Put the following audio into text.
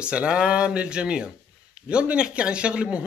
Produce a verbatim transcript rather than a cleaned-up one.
سلام للجميع. اليوم بدنا نحكي عن شغله مهمة.